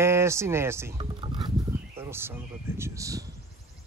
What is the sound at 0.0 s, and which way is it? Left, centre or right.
Speech, centre.